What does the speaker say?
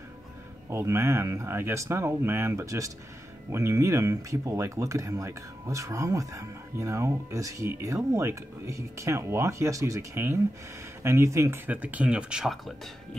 Old man, I guess not old man, but just when you meet him, people like look at him like, what's wrong with him? You know, is he ill? Like, he can't walk, he has to use a cane. And you think that the king of chocolate,